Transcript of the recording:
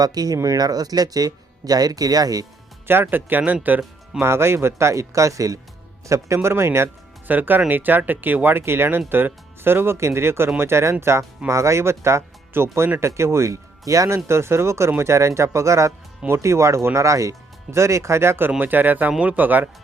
थकबाकीही मिळणार असल्याचे जाहीर केले आहे. 4 टक्क्यानंतर महागाई भत्ता इतका असेल. सप्टेंबर महिन्यात सरकारने 4% वाढ केल्यानंतर सर्व केंद्रीय कर्मचाऱ्यांचा महागाई भत्ता 54% होईल. यानंतर सर्व कर्मचाऱ्यांच्या पगारात मोठी वाढ होणार आहे. जर एखाद्या कर्मचाऱ्याचा मूळ पगार.